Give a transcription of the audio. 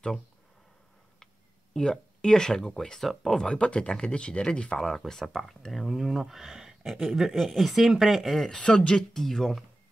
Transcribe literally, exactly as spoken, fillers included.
Io, io scelgo questo, poi voi potete anche decidere di farla da questa parte, ognuno è, è, è sempre eh, soggettivo.